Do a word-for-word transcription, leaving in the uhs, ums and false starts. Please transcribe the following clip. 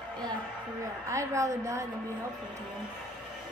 Yeah, for real. I'd rather die than be helpful to them.